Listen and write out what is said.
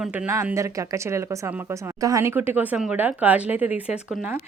ఉంటున్నా అందరికి, అక్క చెల్లెల కోసం, అమ్మ కోసం, ఇంకా హనీకుట్టి కోసం కూడా గాజులు అయితే తీసేసుకున్నా.